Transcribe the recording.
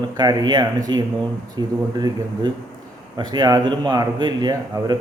കരയാണ് ചെയ്തുകൊണ്ടിരിക്കുന്നത്. പക്ഷേ യാതൊരു മാർഗ്ഗമില്ല. അവരെ.